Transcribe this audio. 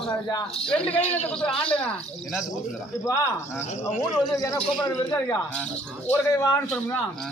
மகாராஜா, ரெண்டு கையில இருந்து குத்து ஆண்டுங்க. என்னத்துக்கு குத்துக்கிறான்? இப்போ வீடு வந்து என்ன கூப்பிடுற விருதா இருக்கா? ஒரு கை வான்னு சொன்னோம்னா.